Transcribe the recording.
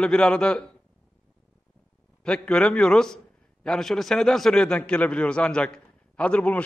Bir arada pek göremiyoruz. Yani şöyle seneden seneye denk gelebiliyoruz ancak. Hazır bulmuş.